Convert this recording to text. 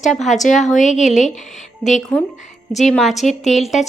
ভাজা হয়ে গেলে দেখুন যে মাছের তেলটা।